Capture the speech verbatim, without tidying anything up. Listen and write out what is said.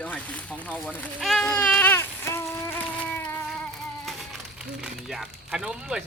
ดี๋ยวให้กินของเฮาวะเนี่ย อยากขนมเว้ย.